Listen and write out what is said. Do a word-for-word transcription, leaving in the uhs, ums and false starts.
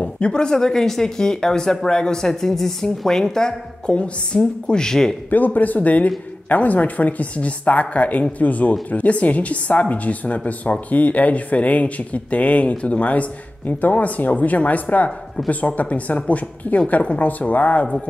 E o processador que a gente tem aqui é o Snapdragon setecentos e cinquenta com cinco G. Pelo preço dele, é um smartphone que se destaca entre os outros. E assim, a gente sabe disso, né, pessoal, que é diferente, que tem e tudo mais. Então, assim, o vídeo é mais para o pessoal que tá pensando, poxa, por que eu quero comprar um celular, vou